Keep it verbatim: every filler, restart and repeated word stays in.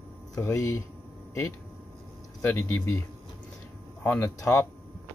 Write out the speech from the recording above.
three eight, thirty D B. On the top.